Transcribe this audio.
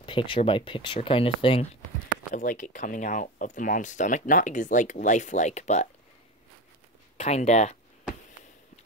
Picture by picture kind of thing of like it coming out of the mom's stomach. Not like lifelike, but kinda.